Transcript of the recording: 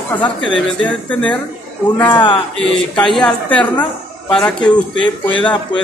Pasar que deben de tener una calle alterna para que usted pueda pues.